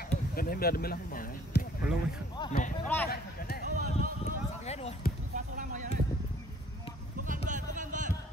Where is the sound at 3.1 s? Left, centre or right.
Left.